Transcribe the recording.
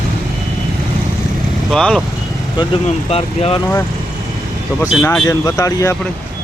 તો હાલો, પ્રદ્યુમન પાર્ક જવાનું હોય તો પછી ના જઈને બતાડીએ આપણે.